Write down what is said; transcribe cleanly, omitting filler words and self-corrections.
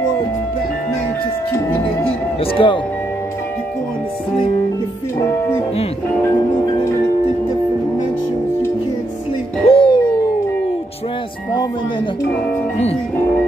Words, Batman just keeping the heat. Let's go. You're going to sleep, you're feeling weak. You're moving in the different dimensions, you can't sleep. Woo! Transforming in the.